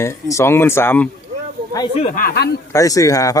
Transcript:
23,000 ไทยซื้อ 5,000 ไทยซื้อ 5,000